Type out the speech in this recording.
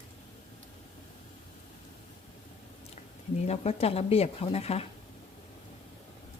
ทีนี้เราก็จัดระเบียบเขานะคะ